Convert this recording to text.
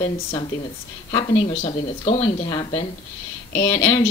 Something that's happening or something that's going to happen. And energy.